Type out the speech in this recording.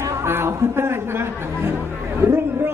อ้าว ได้ใช่ไหม รุ่งโร